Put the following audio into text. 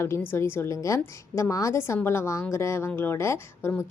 அப்படின்னு சொல்லி சொல்லுங்கள். இந்த மாத சம்பளம் வாங்குறவங்களோட ஒரு முக்கிய.